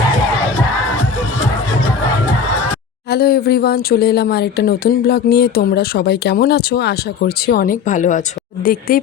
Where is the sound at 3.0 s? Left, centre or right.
Left.